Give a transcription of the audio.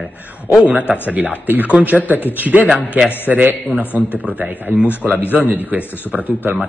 O una tazza di latte. Il concetto è che ci deve anche essere una fonte proteica, il muscolo ha bisogno di questo, soprattutto al mattino.